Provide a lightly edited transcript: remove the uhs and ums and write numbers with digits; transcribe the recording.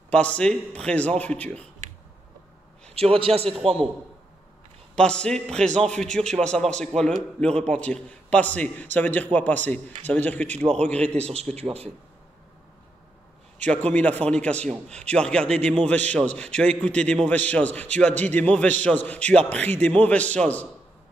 Passé, présent, futur. Tu retiens ces trois mots. Passé, présent, futur, tu vas savoir c'est quoi le repentir. Passé, ça veut dire quoi, passé? Ça veut dire que tu dois regretter sur ce que tu as fait. Tu as commis la fornication, tu as regardé des mauvaises choses, tu as écouté des mauvaises choses, tu as dit des mauvaises choses, tu as pris des mauvaises choses.